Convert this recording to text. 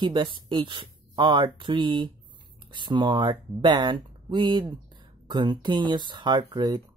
Hibest HR3 Smart Band with continuous heart rate